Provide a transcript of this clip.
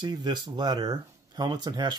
Received this letter, Helmets and